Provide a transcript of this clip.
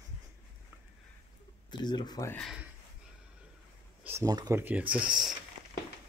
305 smart car key access.